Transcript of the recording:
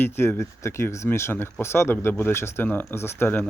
Йти від таких змішаних посадок, де буде частина застелена.